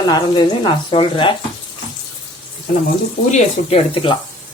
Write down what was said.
நடந்தது நான் சொல்கிறேன். இப்போ நம்ம வந்து பூரியை சுட்டு எடுத்துக்கலாம்.